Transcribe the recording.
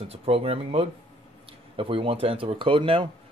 Into programming mode. If we want to enter a code now,